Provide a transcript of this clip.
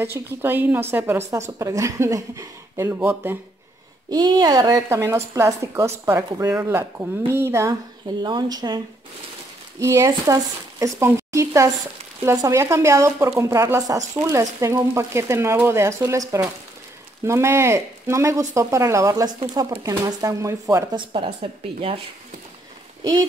Chiquito ahí, no sé, pero está súper grande el bote. Y agarré también los plásticos para cubrir la comida, el lonche. Y estas esponjitas las había cambiado por comprar las azules. Tengo un paquete nuevo de azules, pero no me gustó para lavar la estufa porque no están muy fuertes para cepillar. Y